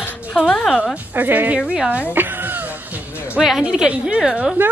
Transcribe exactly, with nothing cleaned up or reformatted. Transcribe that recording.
Hello. Okay. So here we are. Wait, I need to get you. No.